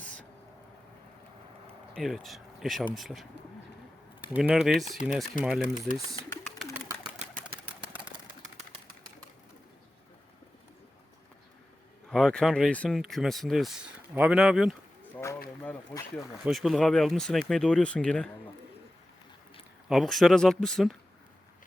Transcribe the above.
Evet, eş almışlar. Bugün neredeyiz? Yine eski mahallemizdeyiz. Hakan Reis'in kümesindeyiz. Abi ne yapıyorsun? Sağ ol Ömer'im, hoş geldin. Hoş bulduk abi, almışsın ekmeği doğruyorsun gene. Vallahi. Abi kuşları azaltmışsın.